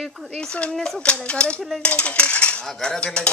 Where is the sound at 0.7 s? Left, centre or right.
Centre.